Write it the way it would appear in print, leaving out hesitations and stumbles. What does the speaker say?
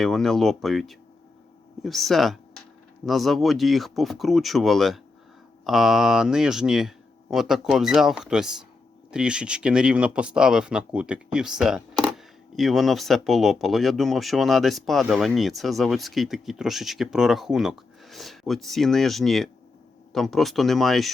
Вони лопають. І все. На заводі їх повкручували, а нижні отако взяв хтось, трішечки нерівно поставив на кутик, і все. І воно все полопало. Я думав, що вона десь падала. Ні, це заводський такий трошечки прорахунок. Оці нижні, там просто немає.